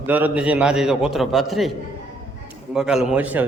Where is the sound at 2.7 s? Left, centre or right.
Centre.